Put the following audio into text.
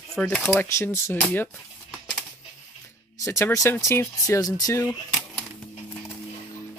For the collection, so yep. September 17th, 2002.